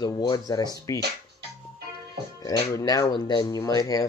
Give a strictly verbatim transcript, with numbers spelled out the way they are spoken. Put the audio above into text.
The words that I speak. And every now and then you might have.